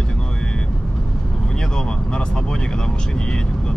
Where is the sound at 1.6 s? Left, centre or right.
Centre.